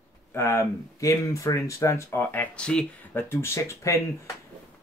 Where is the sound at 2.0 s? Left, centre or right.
Left.